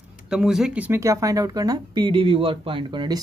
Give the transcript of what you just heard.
तो मुझे किसमें क्या फाइंड आउट करना है, PdV work find करना है।